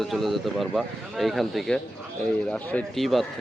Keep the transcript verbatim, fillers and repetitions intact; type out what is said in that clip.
চলে যেতে পারবা এইখান থেকে, এই রাজশাহী টি বাঁধ।